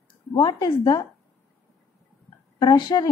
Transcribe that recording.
What is the pressure